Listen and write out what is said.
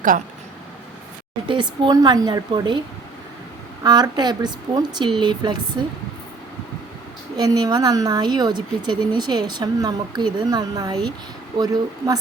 1 teaspoon മഞ്ഞൾപ്പൊടി, 6 table spoon chilli flakes എന്നിവ നന്നായി യോജിപ്പിച്ചതിന് ശേഷം നമുക്കിത് നന്നായി ഒരു.